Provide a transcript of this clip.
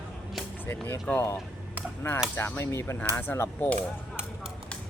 เส้นนี้ก็ น่าจะไม่มีปัญหาสำหรับโป้